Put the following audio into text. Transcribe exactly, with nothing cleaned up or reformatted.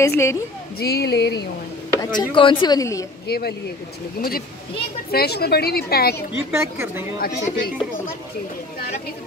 ले रही? जी ले रही हूँ मैं। अच्छा, कौन सी वाली ली है? ये वाली एक अच्छी लगी मुझे, फ्रेश में बड़ी भी पैक। ये पैक कर देंगे। अच्छा ठीक ठीक है।